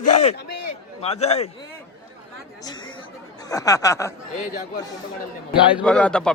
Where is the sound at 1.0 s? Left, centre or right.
Centre.